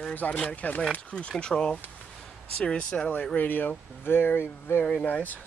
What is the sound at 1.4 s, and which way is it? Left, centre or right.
Speech, centre.